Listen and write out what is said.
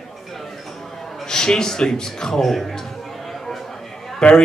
She sleeps cold. Buried.